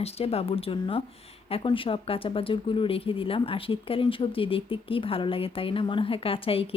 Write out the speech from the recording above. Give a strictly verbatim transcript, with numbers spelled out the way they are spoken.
আসছে বাবুর জন্য। এখন সব কাঁচা বাজারগুলো রেখে দিলাম। আর শীতকালীন সবজি দেখতে কি ভালো লাগে তাই না, মনে হয় কাঁচাই।